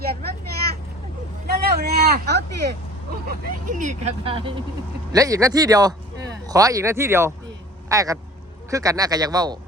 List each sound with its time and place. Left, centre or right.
0.0 s vehicle: right
1.7 s a sound: right
3.2 s speech: right